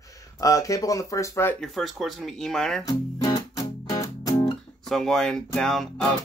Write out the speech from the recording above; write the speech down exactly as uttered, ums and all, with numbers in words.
Uh, capo on the first fret, your first chord is gonna be E minor. So I'm going down, up,